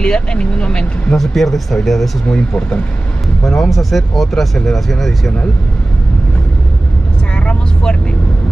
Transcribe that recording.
En ningún momento. No se pierde estabilidad, eso es muy importante. Bueno, vamos a hacer otra aceleración adicional. Nos agarramos fuerte.